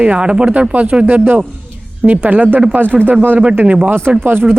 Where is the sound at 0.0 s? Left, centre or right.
Right.